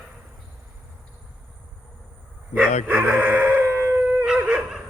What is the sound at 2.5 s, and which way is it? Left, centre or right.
Chicken, right.